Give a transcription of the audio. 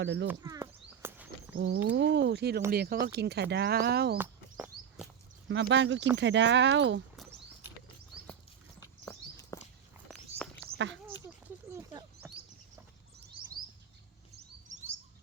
เหรอลูก โอ้ที่โรงเรียนเขาก็กินไข่ดาว มาบ้านก็กินไข่ดาว ไป คลิปนี้ก็